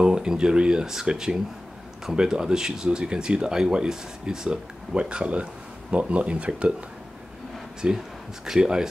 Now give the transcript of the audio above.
No injury, scratching compared to other Shih Tzus. You can see the eye white is a white color, not infected. See, it's clear eyes.